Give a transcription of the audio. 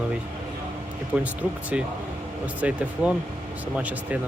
І по інструкції ось цей тефлон, сама частина.